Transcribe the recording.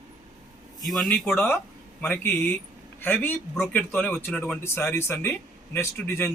ఇవన్నీ కూడా మనకి హెవీ బ్రొకెట్ తోనే వచ్చినటువంటి శారీస్ అండి. Next design.